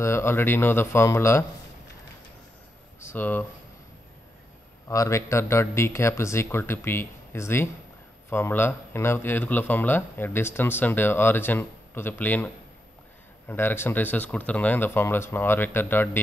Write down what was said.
Already know the formula. So r vector dot d cap is equal to p is the formula. என்ன எதுக்குள்ள formula? Distance and origin to the plane and direction ratios கொடுத்துருந்தேன். இந்த formula use பண்ண r vector dot d.